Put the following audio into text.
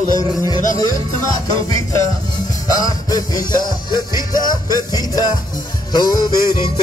Cholernie namiętna kobieta. Ach, Pepita, Pepita, Pepita, tobie nigdy.